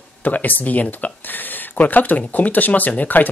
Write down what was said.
とか SVN とか。これ書くときにコミットしますよね。書いた。